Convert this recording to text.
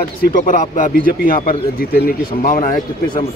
सीटों पर आप बीजेपी यहाँ पर जीतने की संभावना है, कितनी?